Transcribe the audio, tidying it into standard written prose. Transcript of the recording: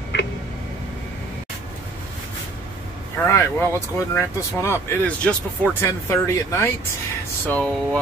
All right, well, let's go ahead and wrap this one up. It is just before 10:30 at night, so